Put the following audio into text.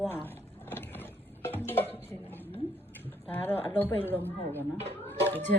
ဝါ ဒါကတော့အလုံးပိတ်လို့မဟုတ်ဘူးနော်။